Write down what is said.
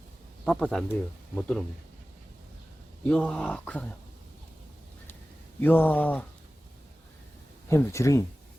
바빠서 안 돼요. 못 들어옵니다. 이야, 크다, 그냥. 이야. 형님들 지렁이.